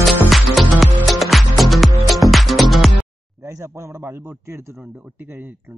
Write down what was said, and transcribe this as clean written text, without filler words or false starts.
Guys, അപ്പോൾ നമ്മുടെ bulb ഒട്ടിയെടുത്തിട്ടുണ്ട്, ഒട്ടി കഴിഞ്ഞിട്ടുണ്ട്.